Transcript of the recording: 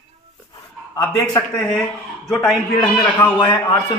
आप देख सकते हैं जो टाइम पीरियड हमने रखा हुआ है 8 से